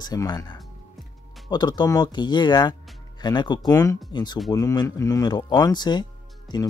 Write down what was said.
Semana. Otro tomo que llega, Hanako-kun, en su volumen número 11, tiene